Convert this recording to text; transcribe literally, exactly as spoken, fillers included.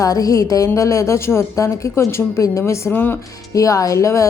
Heat అయిందో లేదో చూడటానికి కొంచెం పిండి మిశ్రమం ఈ ఆయిల్లో.